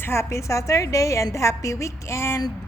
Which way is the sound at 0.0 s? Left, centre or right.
Left.